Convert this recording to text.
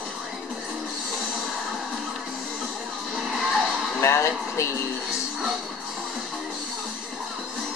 Mallet, please.